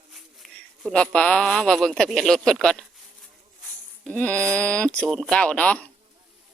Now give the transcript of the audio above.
คุณว่าป้าว่าเบิ่งทะเบียนรถเพิ่นก่อน09เนาะ